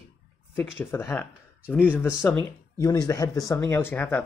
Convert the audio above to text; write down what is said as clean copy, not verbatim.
fixture for the hat. So if you use them for something, you want to use the head for something else, you have to have